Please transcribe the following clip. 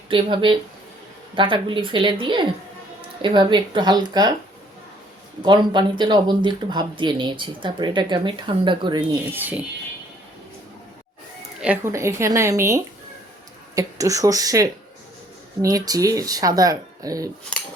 একটু এভাবে ডাঁটাগুলি ফেলে দিয়ে এভাবে একটু হালকা গরম পানিতে লবণ দিয়ে একটু ভাপ দিয়ে নিয়েছি। তারপর এটাকে আমি ঠান্ডা করে নিয়েছি। এখন এখানে আমি একটু সর্ষে নিয়েছি, সাদা।